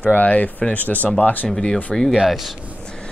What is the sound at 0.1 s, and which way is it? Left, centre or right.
Speech, left.